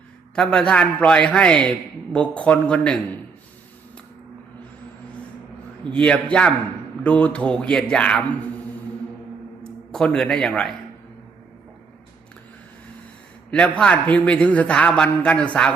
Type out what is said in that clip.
ท่านประธานปล่อยให้บุคคลคนหนึ่ง เหยียบย่ำดูถูกเหยียดหยาม คนอื่นได้อย่างไร และพาดพิงไปถึงสถาบันการศึกษา